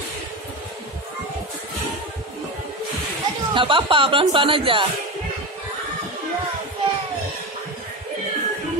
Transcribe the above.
Nggak apa-apa, pelan-pelan aja.